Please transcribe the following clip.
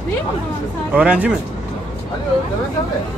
Öğrenci mi?